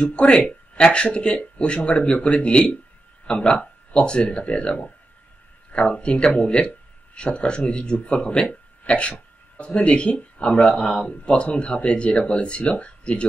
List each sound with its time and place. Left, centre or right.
0.0 s speech: left